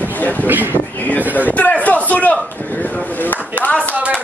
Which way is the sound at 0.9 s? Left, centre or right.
Left.